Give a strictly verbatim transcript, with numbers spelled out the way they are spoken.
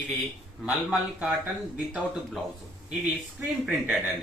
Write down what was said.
ఇవి mulmul cotton without blouse. ఇవి screen printed అండి.